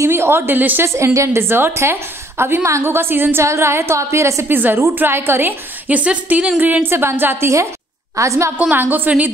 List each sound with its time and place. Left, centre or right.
0.0 s a woman's voice: right
0.8 s a woman's voice: right
4.5 s a woman's voice: right
5.9 s a woman's voice: right
8.2 s a woman's voice: right
8.7 s a woman's voice: right